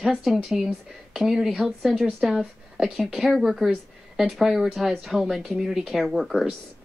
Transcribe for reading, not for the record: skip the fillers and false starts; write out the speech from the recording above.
Testing teams, community health center staff, acute care workers, and prioritized home and community care workers.